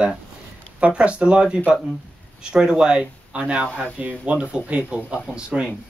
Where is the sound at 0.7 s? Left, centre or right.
Right.